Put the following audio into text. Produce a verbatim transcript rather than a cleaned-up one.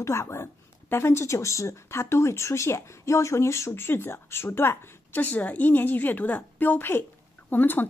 短文，百分之九十它都会出现，要求你数句子、数段，这是一年级阅读的标配。我们从。